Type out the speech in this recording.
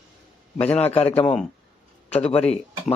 భజనా కార్యక్రమం తదుపరి.